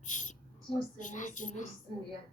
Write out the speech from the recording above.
Kimsin, nesin, necisin diye.